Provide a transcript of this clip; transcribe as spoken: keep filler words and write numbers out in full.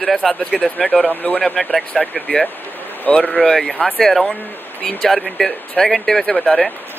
रहा है सात बज के दस मिनट और हम लोगों ने अपना ट्रैक स्टार्ट कर दिया है। और यहाँ से अराउंड तीन चार घंटे, छः घंटे वैसे बता रहे हैं।